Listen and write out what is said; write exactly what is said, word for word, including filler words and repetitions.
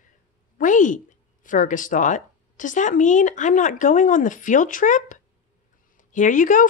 Wait, Fergus thought. Does that mean I'm not going on the field trip? Here you go,